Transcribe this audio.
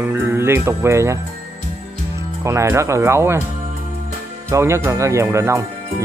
Liên tục về nha. Con này rất là gấu nha. Gấu nhất là cái dòng Denon.